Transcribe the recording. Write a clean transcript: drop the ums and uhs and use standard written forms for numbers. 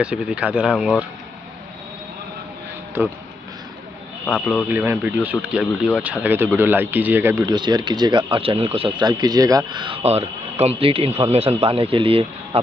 से भी दिखा दे रहा हूँ। और तो आप लोगों के लिए मैंने वीडियो शूट किया। वीडियो अच्छा लगे तो वीडियो लाइक कीजिएगा, वीडियो शेयर कीजिएगा और चैनल को सब्सक्राइब कीजिएगा। और कंप्लीट इन्फॉर्मेशन पाने के लिए आप।